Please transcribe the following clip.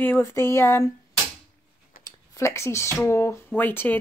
View of the Flexistraw weighted